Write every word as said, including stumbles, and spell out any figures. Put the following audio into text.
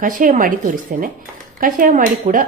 ಕಷಾಯ ಮಾಡಿ ತೋರಿಸ್ತೇನೆ. ಕಷಾಯ ಮಾಡಿ ಕೂಡ.